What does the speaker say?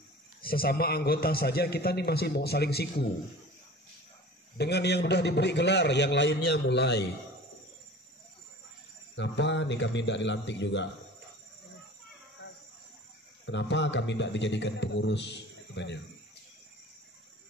Sesama anggota saja kita nih masih mau saling siku. Dengan yang udah diberi gelar, yang lainnya mulai. Ngapa nih kami tidak dilantik juga? Kenapa kami tidak dijadikan pengurus? Katanya.